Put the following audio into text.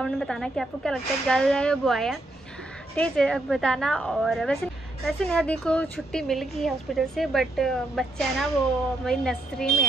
बताना कि आपको क्या लगता है, गर्ल है या बॉय है, ठीक है बताना। और वैसे वैसे नेहा दी को छुट्टी मिल गई है हॉस्पिटल से, बट बच्चा है ना वो वही नर्सरी में।